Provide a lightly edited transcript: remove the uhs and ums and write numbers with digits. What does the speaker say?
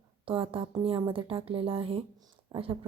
तो आता आपण यामध्ये टाकलेला आहे. अशा.